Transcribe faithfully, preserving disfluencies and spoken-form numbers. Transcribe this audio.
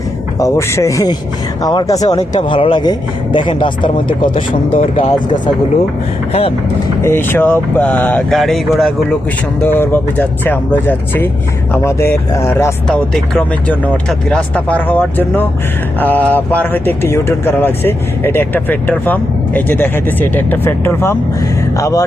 অবশ্যই আমার কাছে অনেকটা ভালো লাগে। দেখেন রাস্তার মধ্যে কত সুন্দর গাছ গাছাগুলো, হ্যাঁ, এইসব গাড়ি ঘোড়াগুলো কি সুন্দরভাবে যাচ্ছে, আমরা যাচ্ছি আমাদের রাস্তা অতিক্রমের জন্য, অর্থাৎ রাস্তা পার হওয়ার জন্য পার হইতে একটি ইউটার্ন করা লাগছে। এটা একটা পেট্রোল পাম্প, এই যে দেখাইতেছি এটা একটা পেট্রোল পাম্প। আবার।